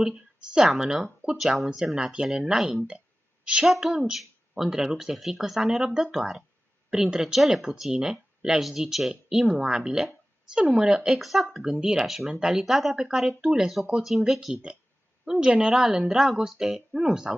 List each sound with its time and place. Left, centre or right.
0.0 s speech: centre
11.1 s speech: centre
14.5 s speech: centre